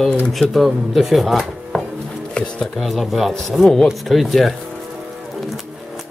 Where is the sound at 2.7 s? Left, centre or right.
Centre.